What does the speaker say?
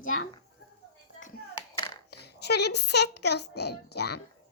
Bakın. Şöyle bir set göstereceğim.